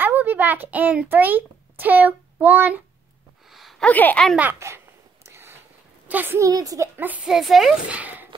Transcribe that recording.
I will be back in 3, 2, 1. Okay, I'm back. Just needed to get my scissors.